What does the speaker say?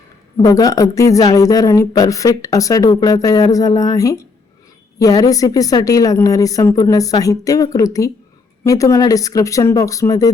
बघा, अगदी जाळीदार आणि परफेक्ट असा ढोकळा तयार झाला आहे. या रेसिपीसाठी लागणारे संपूर्ण साहित्य व कृती मी तुम्हाला डिस्क्रिप्शन बॉक्समध्ये.